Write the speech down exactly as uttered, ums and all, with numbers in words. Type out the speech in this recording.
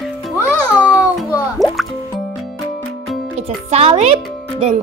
Whoa! It's a solid, then.